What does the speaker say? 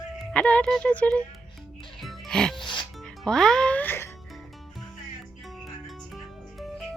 আরো আরো আরো জোরে। হ্যাঁ, ওয়াহ।